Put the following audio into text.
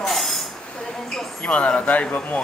今ならだいぶもう。